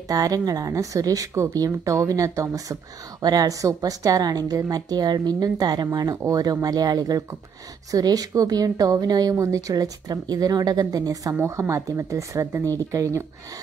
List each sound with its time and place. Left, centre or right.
0.1 s a woman's voice: right
1.5 s speech: right
2.0 s speech: right
11.4 s speech: right
12.6 s speech: right